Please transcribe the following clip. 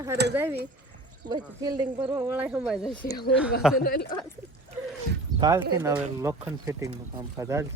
હરજ આવી પછી ફિલ્ડિંગ ભરવા વાળા હમાઈ જશે. કાલથી ને હવે લોખંડ ફિટિંગનું કામકાજ.